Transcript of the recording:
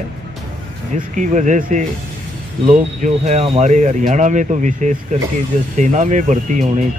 जिसकी वजह से लोग जो है हमारे हरियाणा में तो विशेष करके जो सेना में भर्ती होने।